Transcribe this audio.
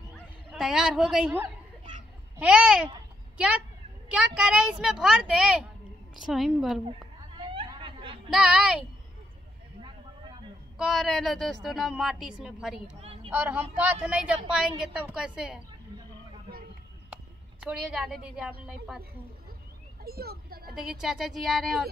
तैयार हो गई हूँ। हे क्या क्या करें, इसमें भर दे। सही में भरबू। नहीं कह रहे लो दोस्तों ना, माटी इसमें भरी है और हम पाथ नहीं जब पाएंगे तब कैसे। छोड़िए, जाने दीजिए, आप नहीं पाते हैं। देखिए चाचा जी आ रहे हैं और।